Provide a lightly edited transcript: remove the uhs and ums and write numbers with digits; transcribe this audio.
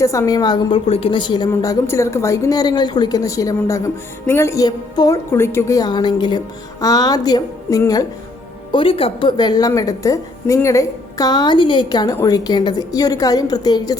സമയമാകുമ്പോൾ കുളിക്കുന്ന ശീലമുണ്ടാകും, ചിലർക്ക് വൈകുന്നേരങ്ങളിൽ കുളിക്കുന്ന ശീലമുണ്ടാകും. നിങ്ങൾ എപ്പോൾ കുളിക്കുകയാണെങ്കിലും ആദ്യം നിങ്ങൾ ഒരു കപ്പ് വെള്ളമെടുത്ത് നിങ്ങളുടെ കാലിലേക്കാണ് ഒഴിക്കേണ്ടത്. ഈ ഒരു കാര്യം പ്രത്യേകിച്ച്.